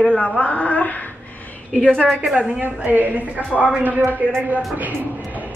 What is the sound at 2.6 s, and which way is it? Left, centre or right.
Speech, right.